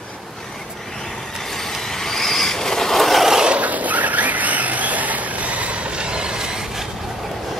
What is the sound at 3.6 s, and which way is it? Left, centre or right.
Vehicle, right.